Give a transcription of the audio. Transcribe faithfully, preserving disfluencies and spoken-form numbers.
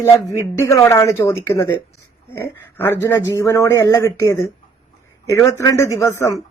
വിഡ്ഢികളോടാണ് ചോദിക്കുന്നത്. അർജുന ജീവനോടെയല്ല കിട്ടിയത്. എഴുപത്തിരണ്ട് ദിവസം.